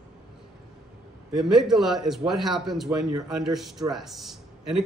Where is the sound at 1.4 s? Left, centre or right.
Centre.